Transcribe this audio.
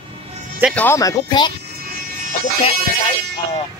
Chắc có mà khúc khác. Ở khúc khác mình thấy.